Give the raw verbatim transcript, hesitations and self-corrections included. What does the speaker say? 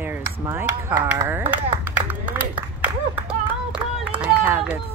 There's my car. I have it.